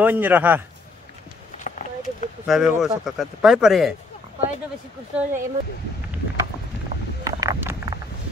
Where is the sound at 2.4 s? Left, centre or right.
Centre.